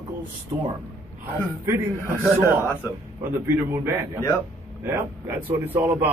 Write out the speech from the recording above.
Storm. How fitting a song. Awesome. From the Peter Moon Band. Yeah? Yep. Yep, that's what it's all about.